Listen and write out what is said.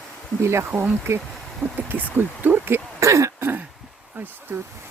Біля Хомки. От такі скульптурки. Ось тут.